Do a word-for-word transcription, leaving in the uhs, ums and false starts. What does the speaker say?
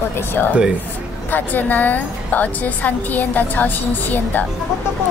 でしょ？对。它只能保持三天的超新鲜的。